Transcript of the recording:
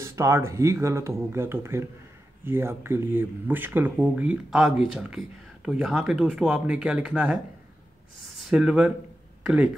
Start ही गलत हो गया तो फिर ये आपके लिए मुश्किल होगी आगे चल के। तो यहाँ पे दोस्तों आपने क्या लिखना है, सिल्वर क्लिक।